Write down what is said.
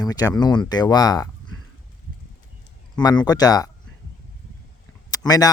ไปจับนู่น แต่ว่า มันก็จะไม่ได้